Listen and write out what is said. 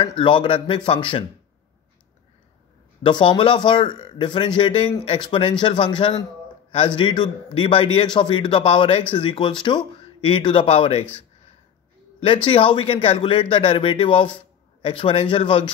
Logarithmic function. The formula for differentiating exponential function as d by dx of e to the power x is equals to e to the power x. Let's see how we can calculate the derivative of exponential function.